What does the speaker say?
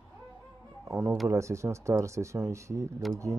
On ouvre la session start session ici, login.